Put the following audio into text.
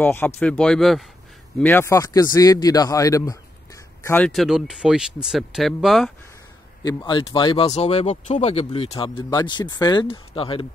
Auch Apfelbäume mehrfach gesehen, die nach einem kalten und feuchten September im Altweibersommer im Oktober geblüht haben. In manchen Fällen nach einem